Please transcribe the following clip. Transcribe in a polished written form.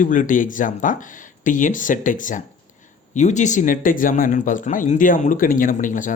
Eligibility exam தான் TN set exam. UGC net எக்ஸாம்னா என்னென்னு பார்த்துட்டோம்னா, இந்தியா முழுக்க நீங்கள் என்ன பண்ணிக்கலாம் சார்?